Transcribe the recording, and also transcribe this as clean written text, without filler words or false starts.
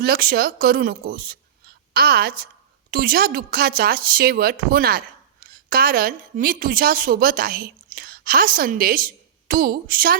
दुर्लक्ष करू नकोस. आज तुझ्या दुःखाचा शेवट होणार, कारण मी तुझ्या सोबत आहे. हा संदेश तू शांत.